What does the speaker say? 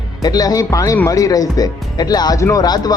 એટલે અહીં પાણી મળી રહેશે. એટલે આજનો રાત.